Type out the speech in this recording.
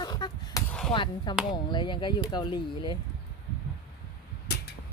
ควันขโมงเลยยังก็อยู่เกาหลีเลย